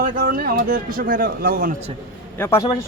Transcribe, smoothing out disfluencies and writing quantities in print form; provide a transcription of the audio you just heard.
কারণে আমাদের কৃষক ভাইরা লাভবান হচ্ছে। এর পাশাপাশি।